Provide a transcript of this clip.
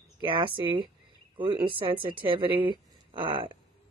Gassy, gluten sensitivity.